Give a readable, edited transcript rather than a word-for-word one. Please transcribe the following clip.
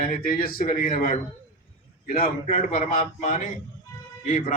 ఆయన తేజస్సు కలిగిన వాడు. ఇలా ఉంటాడు పరమాత్మ అని ఈ.